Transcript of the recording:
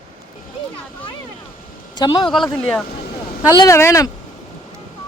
ചമ്മ കൊള്ളത്തില്ലയോ? നല്ലതാ, വേണം.